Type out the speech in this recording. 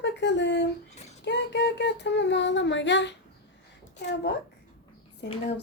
Bakalım. Gel gel gel, tamam ağlama gel. Gel bak. Seni de.